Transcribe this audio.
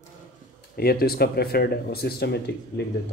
ये तो इसका प्रेफर्ड है और सिस्टमेटिक लिख देता हूँ।